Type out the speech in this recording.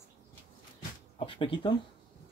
Absperrgittern.